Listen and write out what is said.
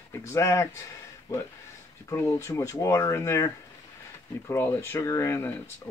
exact, but if you put a little too much water in there, you put all that sugar in, then it's